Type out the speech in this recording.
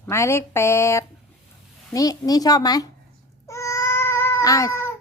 หมายเลข8นี่ชอบไหม